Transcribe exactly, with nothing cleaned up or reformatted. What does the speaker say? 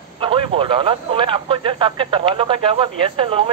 मैं वही बोल रहा हूँ ना, तो मैं आपको जस्ट आपके सवालों का जवाब यस या नो में।